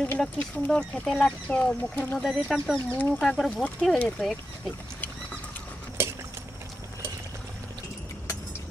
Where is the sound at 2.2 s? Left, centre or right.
Centre.